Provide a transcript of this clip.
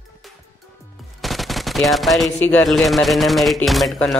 यहाँ पर इसी गर्ल गेमर ने मेरी टीममेट को।